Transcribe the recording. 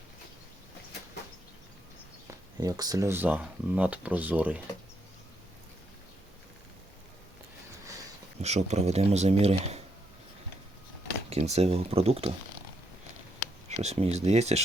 Як сльоза, надпрозорий. Ну що, проведемо заміри кінцевого продукту. Щось мені здається,